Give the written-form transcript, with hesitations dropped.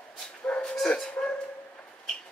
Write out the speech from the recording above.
Sit.